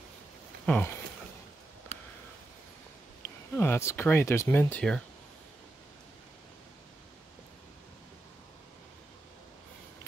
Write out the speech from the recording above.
Oh. Oh, that's great. There's mint here.